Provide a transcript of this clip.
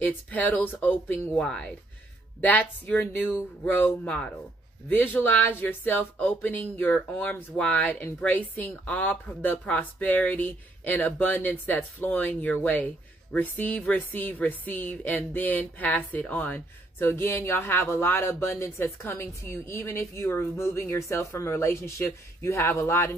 Its petals open wide. That's your new role model. Visualize yourself opening your arms wide, embracing all the prosperity and abundance that's flowing your way. Receive, receive, receive, and then pass it on. So again, y'all have a lot of abundance that's coming to you. Even if you are removing yourself from a relationship, you have a lot of